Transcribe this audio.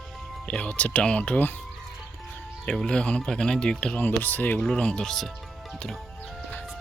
এ হচ্ছে টমেটো, এগুলো এখনো পাকে নাই, দুই একটা রং ধরছে, এগুলো রং ধরছে।